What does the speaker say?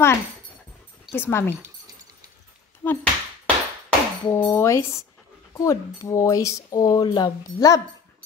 On. Kiss mommy. Come on. Good boys. Good boys. Oh, love, love.